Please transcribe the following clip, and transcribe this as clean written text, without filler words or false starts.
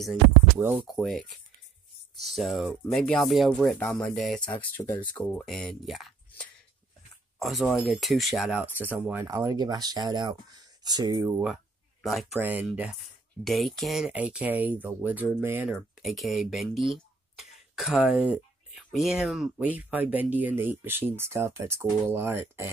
Real quick. So maybe I'll be over it by Monday so I can still go to school, and yeah. Also, I want to give two shout outs to someone. I want to give a shout out to my friend Dakin, aka the Lizard Man, or aka Bendy. Cause we play Bendy and the Ink Machine stuff at school a lot,